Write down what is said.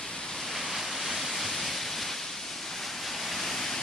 (no speech)